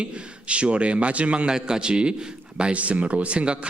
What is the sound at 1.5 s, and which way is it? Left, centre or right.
A man's voice, centre.